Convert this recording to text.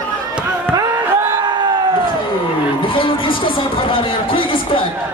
निकै उत्कृष्ट सर्ट प्रहार, क्विक स्ट्राइक।